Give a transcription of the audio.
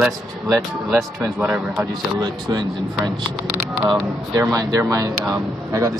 Les Twins, whatever. How do you say Les Twins in French? They're my. I got this.